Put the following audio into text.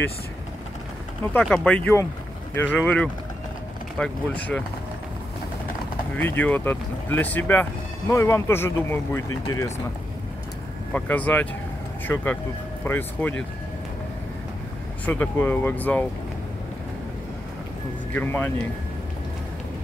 Есть. Ну так обойдем, я же говорю, так больше видео-то для себя. Ну и вам тоже, думаю, будет интересно показать, что как тут происходит, что такое вокзал в Германии.